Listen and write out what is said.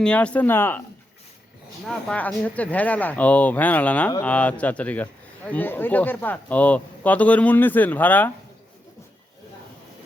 নিয়ে আসছেন না? না, আমি হচ্ছে ভেড়ালা। ও ভ্যান আলা না? আচ্ছা আচ্ছা, ঠিক আছে। ওই লোকের পাট। ও, কত করে মন নিছেন ভাড়া?